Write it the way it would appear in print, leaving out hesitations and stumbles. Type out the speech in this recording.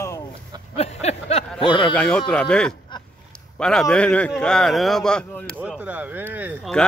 Porra, ganhou outra vez. Parabéns, né? Caramba. Outra vez.